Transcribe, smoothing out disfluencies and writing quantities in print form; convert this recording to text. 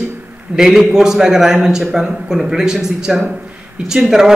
Daily course లాగా రాయమని చెప్పాను, కొన్ని ప్రిడిక్షన్స్ ఇచ్చాను. ఇచ్చిన తర్వాత.